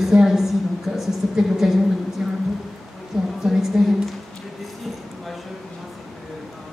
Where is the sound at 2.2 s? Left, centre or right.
Centre.